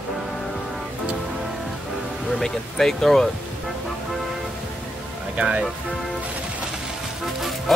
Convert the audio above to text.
We're making fake throw up. I got it.